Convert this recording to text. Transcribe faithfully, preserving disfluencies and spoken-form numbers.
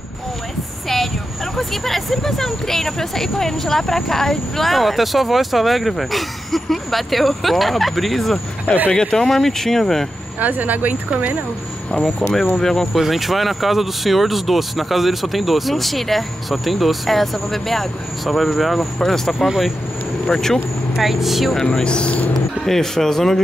Oh, é sério. Eu não consegui parar. Sempre passar um treino pra eu sair correndo de lá pra cá, de lá. Não, até sua voz tá alegre, velho. Bateu. Ó, a brisa. É, eu peguei até uma marmitinha, velho. Nossa, eu não aguento comer, não. Ah, vamos comer, vamos ver alguma coisa. A gente vai na casa do Senhor dos Doces. Na casa dele só tem doce. Mentira. Véio. Só tem doce. É, eu só vou beber água. Só vai beber água? Parça, você tá com água aí. Partiu? Partiu. É nóis. E aí, Fellas, onde